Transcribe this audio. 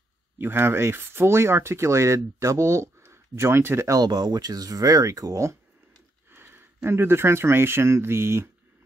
You have a fully articulated double jointed elbow, which is very cool. And do the transformation, the